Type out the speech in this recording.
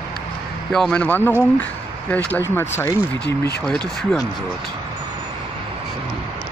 Ja, meine Wanderung werde ich gleich mal zeigen, wie die mich heute führen wird. So.